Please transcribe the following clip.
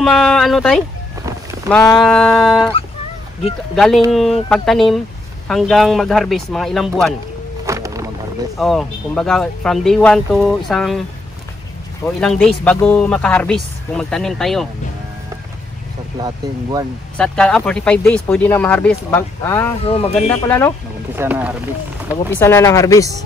Ano tay? Galing pagtanim hanggang mag-harvest, mga ilang buwan? Bago mag-harvest. Oh, kumbaga from day 1 to isang o ilang days bago makaharvest kung magtanim tayo. Sa kalahating buwan. Sa 45 days pwede na ma-harvest. So maganda pala, no? Mag-umpisa na harvest. Mag-umpisa na ng harvest.